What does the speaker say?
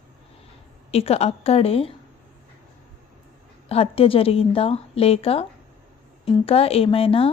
ఇక అక్కడే హత్య జరిగిందా లేక ఇంకా ఏమైనా.